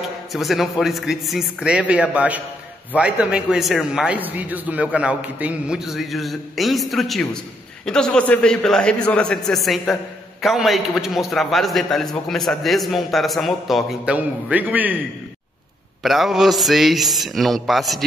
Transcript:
Se você não for inscrito, se inscreve aí abaixo. Vai também conhecer mais vídeos do meu canal, que tem muitos vídeos instrutivos. Então, se você veio pela revisão da 160, calma aí que eu vou te mostrar vários detalhes. Vou começar a desmontar essa motoca. Então vem comigo! Pra vocês, não passe de